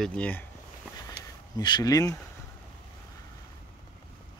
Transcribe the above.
Передние Мишелин.